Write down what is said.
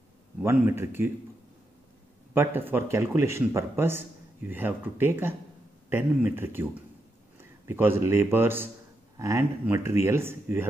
1 meter cube, but for calculation purpose you have to take a 10 meter cube, because labors and materials you have.